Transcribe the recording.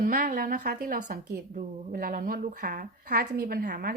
มากแล้วนะคะ ที่เราสังเกตดูเวลาเรานวดลูกค้าลูกค้าจะมีปัญหามาก